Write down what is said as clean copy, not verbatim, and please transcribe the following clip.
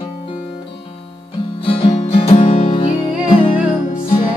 You